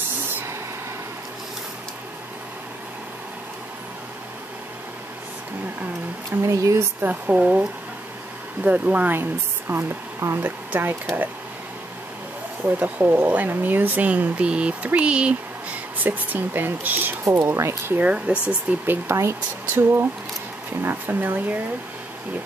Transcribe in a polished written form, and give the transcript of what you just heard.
I'm going to use the lines on the die cut for the hole, and I'm using the 3/16 inch hole right here. This is the Big Bite tool. If you're not familiar, you